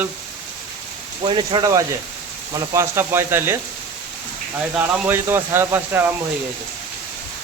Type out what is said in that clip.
5:45 বাজে, মানে 5:45। আর এটা আরম্ভ হয়েছে তোমার 5:30 আরম্ভ হয়ে গেছে।